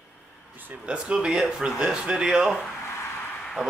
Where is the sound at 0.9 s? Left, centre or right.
Centre.